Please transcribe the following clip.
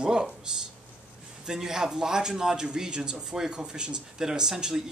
Grows, then you have larger and larger regions of Fourier coefficients that are essentially